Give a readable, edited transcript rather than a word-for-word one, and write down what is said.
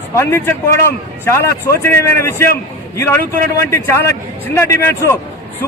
స్పందించకపోవడం చాలా శోచనీయమైన విషయం. వీళ్ళు అడుగుతున్నటువంటి చాలా చిన్న డిమాండ్స్.